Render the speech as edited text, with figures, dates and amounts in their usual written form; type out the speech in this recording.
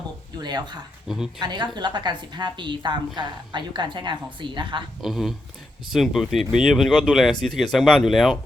บบอยู่แล้วค่ะ อือฮึ อันนี้ก็คือรับประกัน 15 ปีตามอายุการใช้งานของสีนะคะ อือฮึซึ่งปกติเบเยอร์มันก็ดูแลศรีสะเกษสร้างบ้านอยู่แล้ว